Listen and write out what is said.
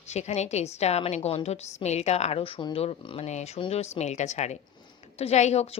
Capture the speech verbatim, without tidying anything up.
সেখানে টেস্টটা মানে গন্ধ স্মেলটা আরও সুন্দর, মানে সুন্দর স্মেলটা ছাড়ে। তো যাই হোক।